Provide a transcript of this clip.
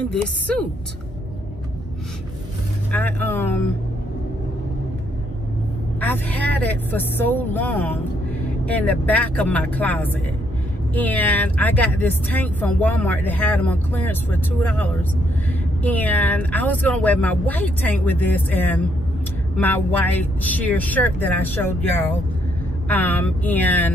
This suit. I've had it for so long in the back of my closet, and I got this tank from Walmart that had them on clearance for $2, and I was gonna wear my white tank with this and my white sheer shirt that I showed y'all in.